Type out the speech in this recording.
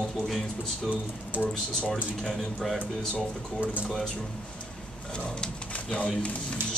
Multiple games, but still works as hard as he can in practice, off the court, in the classroom. And you just